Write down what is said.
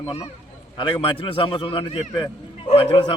ఉన్నాం. అలాగే మంచినీళ్ళ సమస్య ఉందని చెప్పే మంచినీళ్ళ.